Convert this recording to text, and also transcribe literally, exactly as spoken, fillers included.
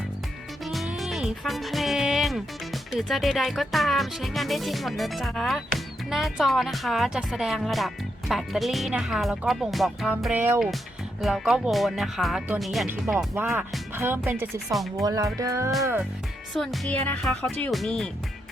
นี่ฟังเพลง หรือจะใดๆก็ตามใช้งานได้จริงหมดนะจ๊ะ หน้าจอนะคะจะแสดงระดับแบตเตอรี่นะคะ แล้วก็บ่งบอกความเร็ว แล้วก็โวลต์นะคะ ตัวนี้อย่างที่บอกว่าเพิ่มเป็น เจ็ดสิบสอง โวลต์แล้วเด้อ ส่วนเกียร์นะคะเขาจะอยู่นี่